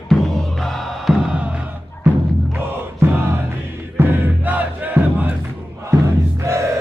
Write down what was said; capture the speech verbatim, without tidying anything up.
Onde a liberdade é mais uma estrela.